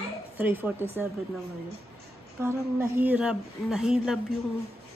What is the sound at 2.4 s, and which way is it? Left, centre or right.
Speech, centre.